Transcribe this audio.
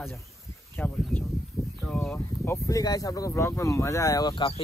आ जाओ, क्या बोलना चाहोगे? तो होपफुली गाइस आप लोगों को ब्लॉग में मज़ा आया होगा काफ़ी।